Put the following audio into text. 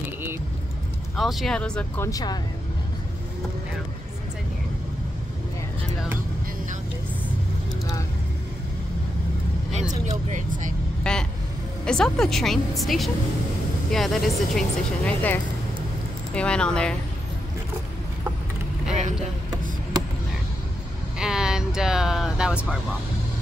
All she had was a concha and yeah. Since I'm here. Yeah, and now this. And some yogurt inside. Is that the train station? Yeah, that is the train station right there. We went on there. And that was horrible.